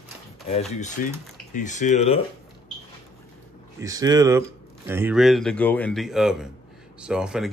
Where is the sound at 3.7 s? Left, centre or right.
Centre.